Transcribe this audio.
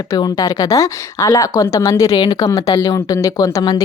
చెప్పి ఉంటారు కదా. అలా కొంతమంది రేణుకమ్మ తల్లి ఉంటుంది, కొంతమంది.